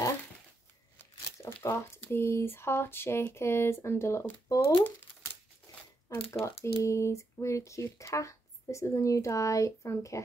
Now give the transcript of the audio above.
So I've got these heart shakers and a little bowl. I've got these really cute cats. This is a new die from